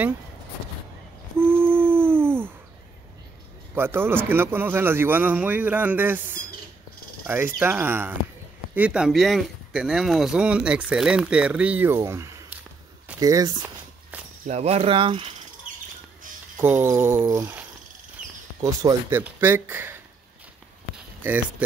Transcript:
Para todos los que no conocen las iguanas muy grandes, ahí está. Y también tenemos un excelente río, que es la barra Cosoaltepec.